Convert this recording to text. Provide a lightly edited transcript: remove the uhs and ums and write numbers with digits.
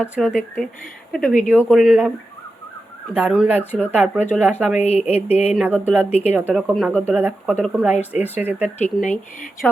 লাগছিলো দেখতে, একটু ভিডিও করে নিলাম, দারুণ লাগছিলো। তারপরে চলে আসলাম এই নাগরদোলার দিকে। যত রকম নাগরদোলা দেখো, কত রকম রাইডস এসেছে তার ঠিক নাই। সব।